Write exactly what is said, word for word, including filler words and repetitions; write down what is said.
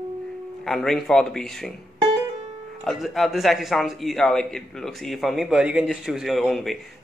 and ring for the B string. Uh, th-, uh, this actually sounds e uh, like it looks easy for me, but you can just choose your own way.